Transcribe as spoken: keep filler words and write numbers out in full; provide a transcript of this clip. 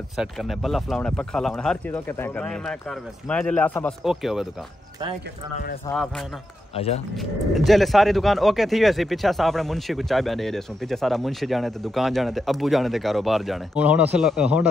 Set करने, bulb लावणे, पक्खा लावणे, हर चीज ओके तैं करनी है। मैं कर वैसे। मैं जले आसा बस ओके होवे दुकान। तैं के करना मैंने साफ है ना। अच्छा जले सारी दुकान ओके थी वैसे पीछे असां अपने मुंशी को चाबियां दे देसूं, पीछे सारा मुंशी जाने ते दुकान जाने ते अब्बू जाने ते कारोबार जाने। हुन हुन असल।